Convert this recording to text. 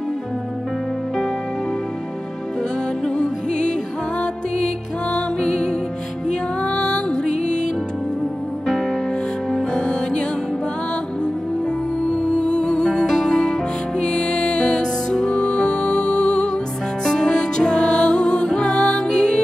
Penuhi hati kami yang rindu menyembah-Mu, Yesus. Sejauh langit.